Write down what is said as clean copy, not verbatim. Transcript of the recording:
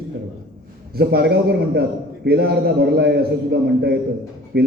करणार. जसं पाडगावकर म्हणतात, पेला अर्धा भरला आहे असं सुद्धा म्हणता येतं. पेला.